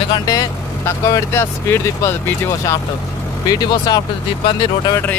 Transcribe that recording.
ఎందుకంటే తక్కువ పెడితే ఆ speed తిప్పదు PTO shaft. PTO shaft తిప్పంది rotavator.